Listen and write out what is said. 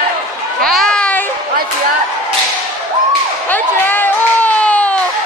Hi. Hi, Tia. Hi, Jay. Oh.